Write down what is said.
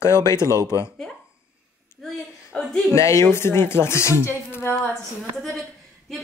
Kan je al beter lopen? Ja? Wil je... Oh, die Nee, je hoeft het niet te laten zien. Die moet je even wel laten zien, want dat heb ik... Die heb